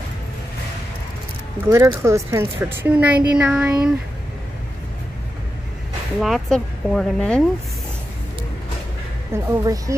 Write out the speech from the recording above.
Glitter clothespins for $2.99. Lots of ornaments. And over